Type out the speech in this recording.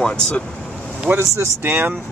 So what is this, Dan?